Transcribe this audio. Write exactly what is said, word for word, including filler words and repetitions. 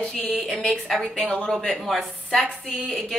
It makes everything a little bit more sexy. It gives